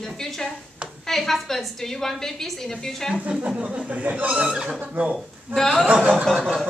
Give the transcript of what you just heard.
The future? Hey, husbands, do you want babies in the future? No. No?